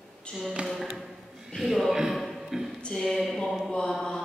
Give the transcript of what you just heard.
주는 피로 제 몸과.